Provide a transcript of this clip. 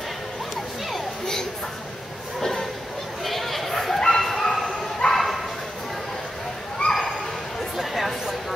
This is the fast one.